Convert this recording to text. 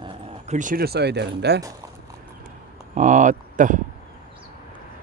글씨를 써야 되는데, 아따.